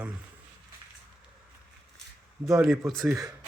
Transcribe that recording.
Далі по цих.